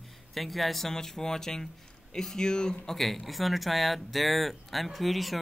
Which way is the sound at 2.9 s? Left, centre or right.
Centre.